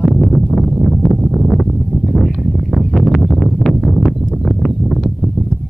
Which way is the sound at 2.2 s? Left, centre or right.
Centre.